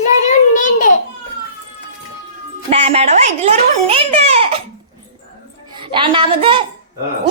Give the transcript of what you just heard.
മാമയുടെ വയറ്റിലൊരു ഉണ്ണിയുണ്ട്. രണ്ടാമത്.